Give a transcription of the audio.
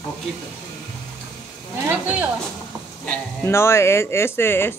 Poquito. ¿Es el tuyo? No, ese es.